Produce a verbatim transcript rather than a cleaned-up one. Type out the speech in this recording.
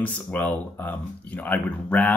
Well, um, you know, I would rather